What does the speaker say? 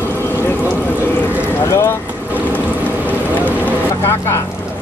Hello કાકા.